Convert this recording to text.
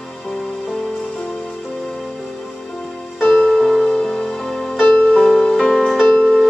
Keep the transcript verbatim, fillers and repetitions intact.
(no speech)